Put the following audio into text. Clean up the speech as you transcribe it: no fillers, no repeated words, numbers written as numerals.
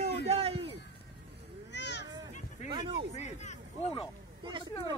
Dai! Manu! Uno!